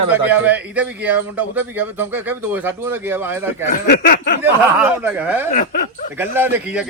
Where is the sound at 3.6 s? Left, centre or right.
Left.